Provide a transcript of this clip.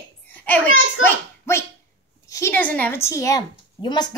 Hey, wait, wait, wait. He doesn't have a TM. You must